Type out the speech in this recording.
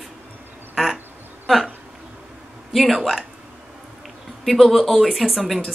You know what? People will always have something to